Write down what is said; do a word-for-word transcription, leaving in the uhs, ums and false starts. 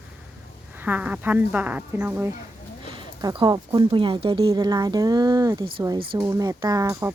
หาพันบาทพี่น้องเอ้ย ก็ขอบคุณผู้ใหญ่ใจดีหลายๆเด้อที่สวยสู่แม่ตาขอบ